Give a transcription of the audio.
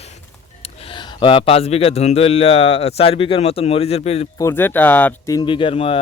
5 বিঘা ধুন্দুল, 4 বিঘার মতন মরিচের প্রজেক্ট আর 3 বিঘার।